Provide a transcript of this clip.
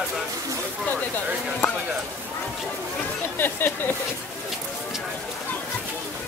Go, go, go. There you go. Just like that.